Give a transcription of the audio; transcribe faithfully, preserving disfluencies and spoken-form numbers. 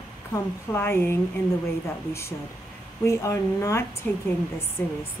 complying in the way that we should. We are not taking this seriously.